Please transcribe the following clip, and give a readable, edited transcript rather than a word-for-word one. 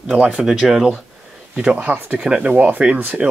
The life of the journal. You don't have to connect the water fittings.